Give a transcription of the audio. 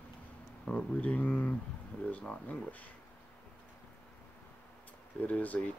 Reading, it is not in English. It is a